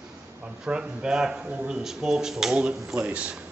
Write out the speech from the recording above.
on front and back over the spokes to hold it in place.